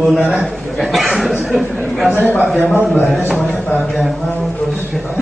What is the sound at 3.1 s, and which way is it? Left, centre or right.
Speech, centre.